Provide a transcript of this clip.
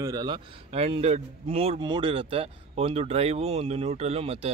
ಇರಲ್ಲ. ಆ್ಯಂಡ್ ಮೂರು ಮೂಡ್ ಇರುತ್ತೆ, ಒಂದು ಡ್ರೈವು, ಒಂದು ನ್ಯೂಟ್ರಲ್ಲು ಮತ್ತು.